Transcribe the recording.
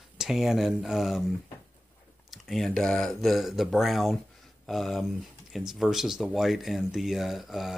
Tan and the brown versus the white and the